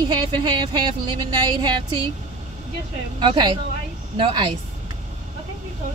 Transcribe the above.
Half and half, half lemonade, half tea. Yes, ma'am. Okay. No ice. No ice. Okay, your total.